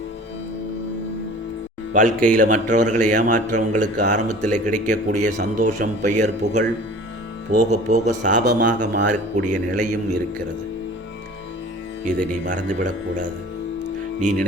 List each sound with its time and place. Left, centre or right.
1.9 s speech: right
8.4 s speech: right
12.5 s speech: right